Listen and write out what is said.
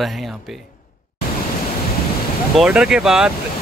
है यहाँ पे। बॉर्डर के बाद।